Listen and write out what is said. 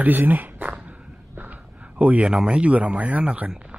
Di sini. Oh iya, namanya juga Ramayana kan.